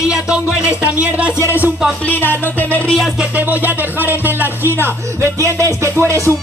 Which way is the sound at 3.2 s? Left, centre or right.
Right.